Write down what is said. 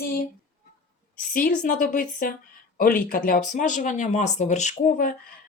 Сіль знадобиться, олійка для обсмажування, масло вершкове.